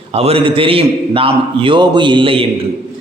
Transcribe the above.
அவருக்கு தெரியும் நாம் யோபு இல்லை என்று.